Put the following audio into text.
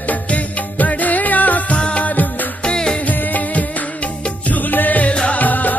के बड़े आसार मिलते हैं। झूलेलाल।